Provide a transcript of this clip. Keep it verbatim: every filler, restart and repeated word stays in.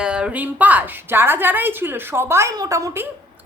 রিম্পাস, যারা যারাই ছিল সবাই মোটামুটি।